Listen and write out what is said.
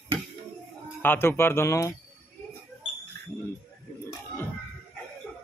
हाथ ऊपर दोनों।